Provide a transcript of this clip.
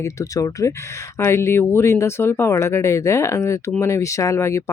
ಚೌಟ್ರಿ. ಇಲ್ಲಿ ಊರಿಂದ ಸ್ವಲ್ಪ ಒಳಗಡೆ ಇದೆ, ಅಂದರೆ ತುಂಬಾ ವಿಶಾಲವಾಗಿ.